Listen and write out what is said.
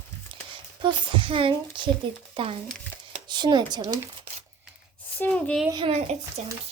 Posen kediden şunu açalım. Şimdi hemen açacağım.